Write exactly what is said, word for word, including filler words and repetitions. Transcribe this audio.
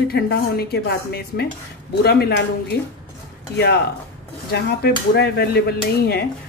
ठंडा होने के बाद मैं इसमें बूरा मिला लूँगी, या जहाँ पे बूरा अवेलेबल नहीं है।